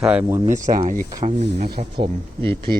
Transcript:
ถ่ายมวลมิตรสหายอีกครั้งหนึ่งนะครับผม EP